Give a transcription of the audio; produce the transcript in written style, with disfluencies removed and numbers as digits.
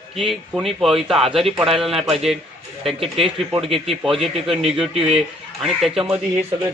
की कोणी इथं आजारी पडायला नाही पाहिजे. त्यांचे टेस्ट रिपोर्ट घेते, पॉझिटिव्ह किंवा निगेटिव्ह आहे आणि त्याच्यामध्ये हे सगळे.